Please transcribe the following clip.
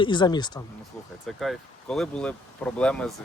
І за містом. Ну слухай, це кайф. Коли були проблеми з